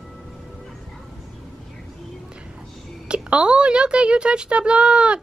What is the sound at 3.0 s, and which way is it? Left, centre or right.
Speech, centre.